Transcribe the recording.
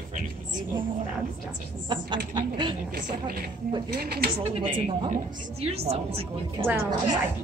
Bad stuff. But you're in control of what's in the house. You're so Well, I